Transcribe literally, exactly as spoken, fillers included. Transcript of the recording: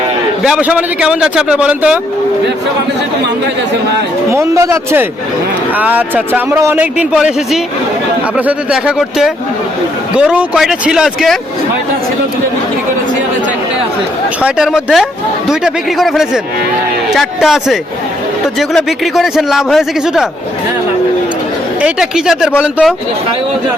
ব্যবসা বাণিজ্য কেমন যাচ্ছে আপনার বলেন তো? ব্যবসা বাণিজ্য একটু মান্দায় গেছে ভাই। মন্দ যাচ্ছে। আচ্ছা আচ্ছা, আমরা অনেক দিন পর এসেছি আপনার সাথে দেখা করতে। গরু কয়টা ছিল আজকে? ছয়টা ছিল, দুটো বিক্রি করেছি, আর চারটে আছে। ছয়টার মধ্যে দুইটা বিক্রি করে ফেলেছেন, চারটা আছে। তো যেগুলো বিক্রি করেছেন লাভ হয়েছে কিছুটা? হ্যাঁ, লাভ। এইটা কি জাতের বলেন তো? এটা সাইওয়াল জাত।